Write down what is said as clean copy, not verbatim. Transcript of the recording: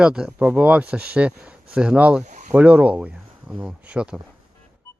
Пробивався ще сигнал кольоровий. Ну, що там?